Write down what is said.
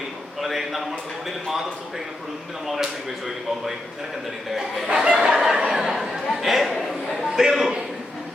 വളരെ എന്താണ്, നമ്മൾ ഉള്ളിൽ മാതൃത്വമൊക്കെ ഇങ്ങനെ തുളുമ്പി നമ്മൾ അവരുടെ അടുത്തേക്ക് പോയി ചോദിക്കുമ്പോൾ അവൻ പറയും, നിനക്ക് എന്താണ് എന്റെ കാര്യം? തീർന്നു.